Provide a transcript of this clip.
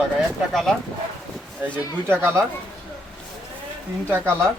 টাকা। একটা কালার, এই যে দুইটা কালার, তিনটা কালার।